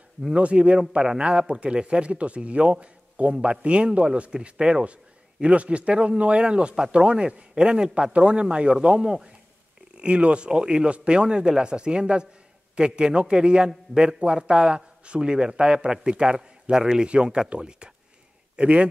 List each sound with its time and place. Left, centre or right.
0.3 s a man's voice: right